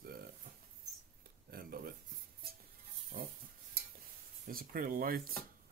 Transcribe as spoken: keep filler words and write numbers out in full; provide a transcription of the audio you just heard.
The end of it. Well, it's a pretty light.